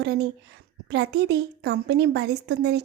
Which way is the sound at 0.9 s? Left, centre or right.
Right.